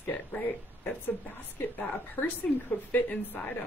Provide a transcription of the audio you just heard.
Right? It's a basket that a person could fit inside of.